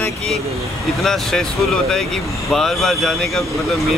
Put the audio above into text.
कि इतना स्ट्रेसफुल होता है कि बार बार जाने का मतलब।